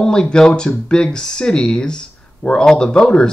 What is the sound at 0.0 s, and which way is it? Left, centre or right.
Speech, centre.